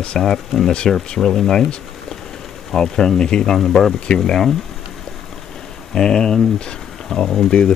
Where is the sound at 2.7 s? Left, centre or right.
Centre.